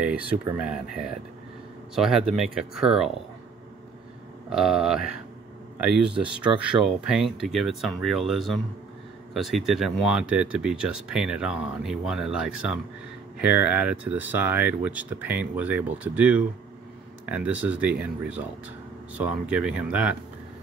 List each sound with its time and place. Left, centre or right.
0.0 s speech: centre
4.5 s speech: centre